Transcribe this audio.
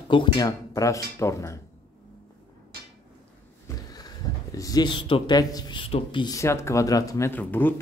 Кухня просторная. Здесь 105-150 квадратных метров брутто.